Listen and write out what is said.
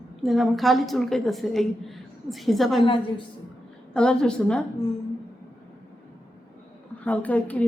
আমার খালি চুলকাইতেছে এই হিজাব। আমি অ্যালার্জি উঠছে। অ্যালার্জি হচ্ছে না? হালকা ক্রিম।